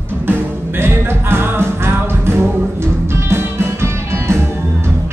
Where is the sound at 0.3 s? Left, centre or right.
Right.